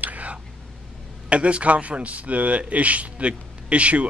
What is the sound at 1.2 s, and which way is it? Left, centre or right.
A man's voice, right.